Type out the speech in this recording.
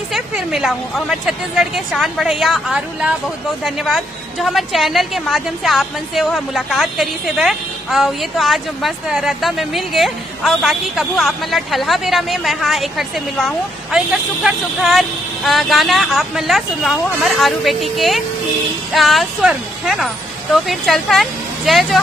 से फिर मिलाहूँ। और हमर छत्तीसगढ़ के शान बढ़ैया आरू ला बहुत बहुत धन्यवाद, जो हमर चैनल के माध्यम से आप मन से वो मुलाकात करिस हेवय। और ये तो आज मस्त रद्दा में मिल गए। और बाकी कभू आप मन ला ठलहा बेरा में मैं हा एखर से मिलवाहूँ और एकर सुघर सुघर गाना आप मन ला सुनवाहूँ हमर आरू बेटी के स्वर में, है ना। तो फिर चलथन, जय जोहार।